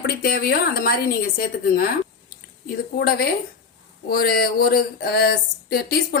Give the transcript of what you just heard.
எப்படி தேவையோ அந்த மாதிரி நீங்கள் சேர்த்துக்குங்க. இது கூடவே ஒரு டீஸ்பூன்.